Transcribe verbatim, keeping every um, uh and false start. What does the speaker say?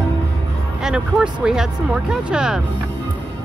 And of course we had some more ketchup.